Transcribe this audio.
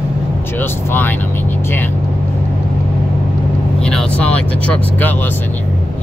Just fine. I mean, you can't, you know, it's not like the truck's gutless and you